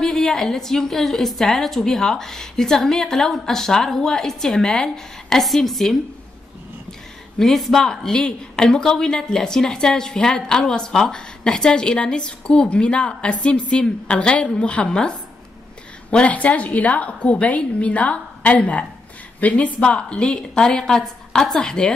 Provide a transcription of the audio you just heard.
الطبيعية التي يمكن الاستعانة بها لتغميق لون الشعر هو استعمال السمسم. بالنسبة للمكونات التي نحتاج في هذه الوصفة، نحتاج إلى نصف كوب من السمسم الغير المحمص، ونحتاج إلى كوبين من الماء. بالنسبة لطريقة التحضير.